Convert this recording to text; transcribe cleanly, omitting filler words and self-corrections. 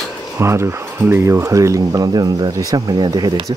उहाँहरूले यो रेलिङ बनाउँदै हुनुहुँदो रहेछ, मैले यहाँ देखाइरहेको छु।